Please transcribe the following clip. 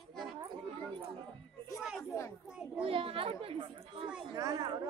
না।